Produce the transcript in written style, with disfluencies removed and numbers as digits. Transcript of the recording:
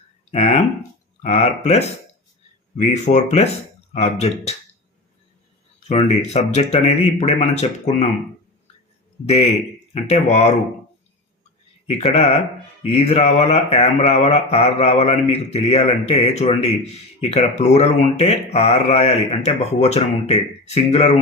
Am, are plus V4 plus object. చూడండి, subject అనేది ఇప్పుడే మనం చెప్పుకున్నాం. దే అంటే వారు. ఇక్కడ ఈజ్ రావాలా, యామ్ రావాలా, ఆర్ రావాలా అని మీకు తెలియాలంటే చూడండి, ఇక్కడ ప్లూరల్ ఉంటే ఆర్ రాయాలి, అంటే బహువచనం ఉంటే. సింగులర్.